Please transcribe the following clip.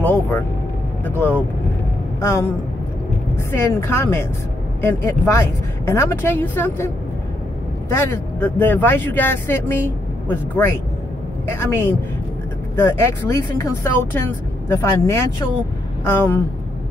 Over the globe send comments and advice. And I'm gonna tell you something. That is the advice you guys sent me was great. I mean, the ex-leasing consultants, the financial